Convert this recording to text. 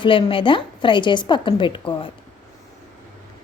Flame మీద fry చేసి పక్కన పెట్టుకోవాలి.